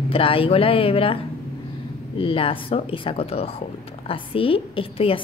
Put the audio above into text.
Traigo la hebra, lazo y saco todo junto. Así estoy.